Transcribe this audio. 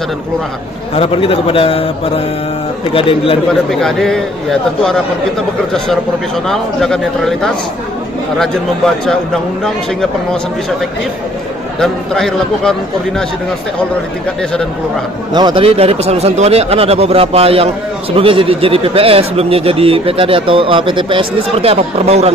Dan kelurahan. Harapan kita kepada para PKD yang dilantik. Kepada PKD, ya tentu harapan kita bekerja secara profesional, jaga netralitas, rajin membaca undang-undang sehingga pengawasan bisa efektif, dan terakhir lakukan koordinasi dengan stakeholder di tingkat desa dan kelurahan. Nah, tadi dari pesan-pesan Tuan ini kan ada beberapa yang sebelumnya jadi PPS, sebelumnya jadi PKD atau PTPS, ini seperti apa perbauran?